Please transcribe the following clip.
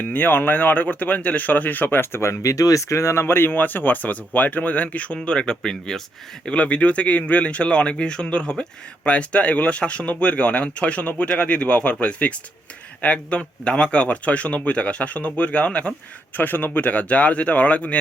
নিয়ে অনলাইনে অর্ডার করতে পারেন, চাইলে সরাসরি শপে আসতে পারেন। ভিডিও স্ক্রিনের নাম্বার ইমো আছে, হোয়াটসঅ্যাপ আছে। হোয়াইটের মধ্যে দেখেন কি সুন্দর একটা প্রিন্ট ভিউয়ার্স। এগুলো ভিডিও থেকে ইন রিয়েল ইনশাল্লাহ অনেক বেশি সুন্দর হবে। প্রাইসটা এগুলো 790-এর গাউন, এখন 690 টাকা দিয়ে দিব, offer price fixed, একদম ধামাকা অফার, 690 টাকা। 790-এর গাউন এখন 690 টাকা। যার যেটা ভালো লাগবে নিয়ে।